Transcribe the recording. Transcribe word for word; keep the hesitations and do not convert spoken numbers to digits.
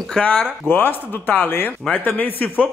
O cara gosta do talento, mas também se for